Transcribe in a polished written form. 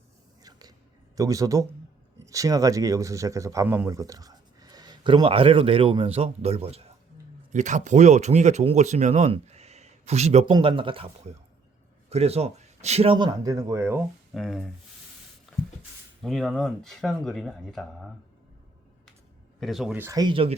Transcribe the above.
이렇게. 여기서도 싱아가지개 여기서 시작해서 반만 물고 들어가요. 그러면 아래로 내려오면서 넓어져요. 이게 다 보여. 종이가 좋은 걸 쓰면은 붓이 몇 번 갔나가 다 보여. 그래서 칠하면 안 되는 거예요. 예. 문인화는 칠하는 그림이 아니다. 그래서 우리 사의적이.